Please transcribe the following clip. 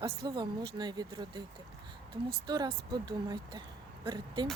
А слово можна й відродити. Тому сто раз подумайте перед тим,